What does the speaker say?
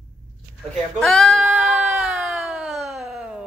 Okay, I'm going. Oh!